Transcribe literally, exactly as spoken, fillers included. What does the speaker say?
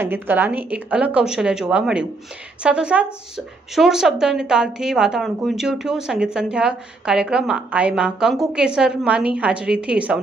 સંગીત કલાની એક અલગ કૌશલ્ય જોવા મળ્યું. સાથોસાથ સુર, શબ્દ અને તાલથી વાતાવરણ ગુંજી ઉઠ્યું. સંગીત સંધ્યા કાર્યક્રમમાં આઈમા કંકુ કેસરમાની હાજરીથી સૌ.